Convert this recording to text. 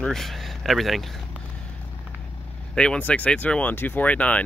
Roof, everything. 816-801-2489.